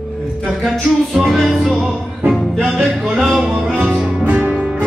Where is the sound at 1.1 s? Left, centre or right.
Centre.